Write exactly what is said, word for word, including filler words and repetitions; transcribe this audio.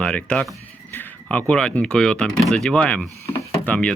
Так? Акуратненько його там підзадіваємо. Там є.